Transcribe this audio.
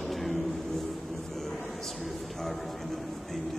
To do with the history of photography and then painting.